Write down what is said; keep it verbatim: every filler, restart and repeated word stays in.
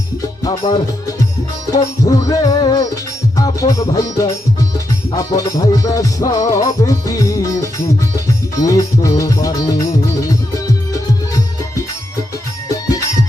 আমার বন্ধুরে, আপন ভাইবা আপন ভাইবা সব দিছি তোমারে।